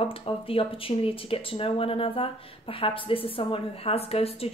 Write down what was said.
Of the opportunity to get to know one another. Perhaps this is someone who has ghosted